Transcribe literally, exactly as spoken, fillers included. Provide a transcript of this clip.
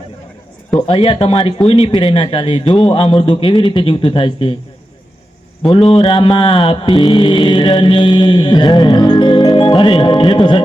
તો અહીંયા તમારી કોઈની પીરાઈ ના ચાલે. જો આ મુર્દું કેવી રીતે જીવતું થાય છે. બોલો રામા પીરની જય. અરે, એ તો.